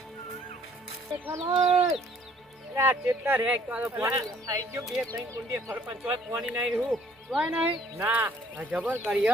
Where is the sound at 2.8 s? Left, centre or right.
Right.